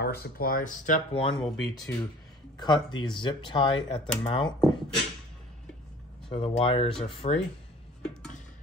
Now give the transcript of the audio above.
Power supply. Step one will be to cut the zip tie at the mount so the wires are free.